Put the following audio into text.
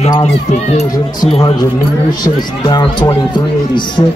Novice Division, 200 meters, chasing down 23.86.